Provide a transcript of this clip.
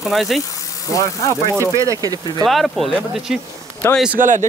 Com nós aí? Bora. Ah, eu participei daquele primeiro. Claro, pô, lembro de ti. Então é isso, galera.